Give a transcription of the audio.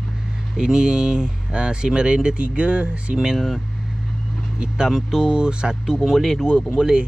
Ini simen render 3, simen hitam tu 1 pun boleh, 2 pun boleh.